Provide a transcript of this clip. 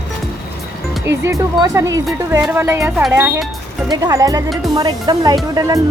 Easy to wash आणि easy to वेअरवाल्या या साड्या आहेत. म्हणजे घालायला जरी तुम्हाला एकदम लाईट वेट.